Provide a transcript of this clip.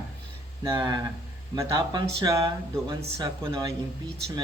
Na matapang siya doon sa kunoy impeachment.